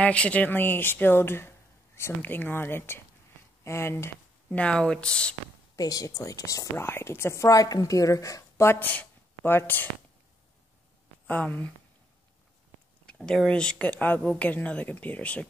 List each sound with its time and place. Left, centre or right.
0.0 s speech: centre; by 4.1 s left
4.5 s speech: centre
5.8 s a woman's voice: left
6.8 s speech: left
7.4 s a woman's voice: left
8.7 s speech: left
11.2 s speech: left
13.0 s speech: centre